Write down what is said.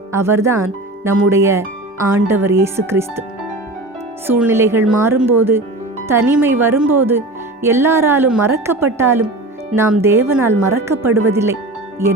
அவர்தான் நம்முடைய ஆண்டவர் இயேசு கிறிஸ்து. சூழ்நிலைகள் மாறும்போது, தனிமை வரும்போது, எல்லாராலும் மறக்கப்பட்டாலும் நாம் தேவனால் மறக்கப்படுவதில்லை.